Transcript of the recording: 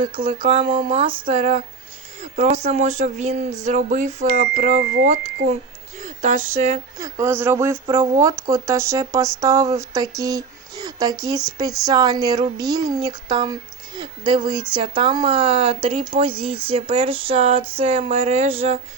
Викликаємо мастера, просимо, щоб він зробив проводку та ще поставив такий спеціальний рубільник там. Дивіться, там три позиції. Перша — це мережа.